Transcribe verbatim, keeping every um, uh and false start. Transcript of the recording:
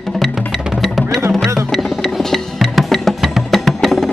Rhythm, rhythm.